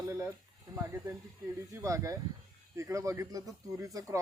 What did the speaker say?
आलेले आहेत. ते मागे त्यांची केळीची बाग आहे. इकडे बघितलं तर तुरीचं क्रॉप.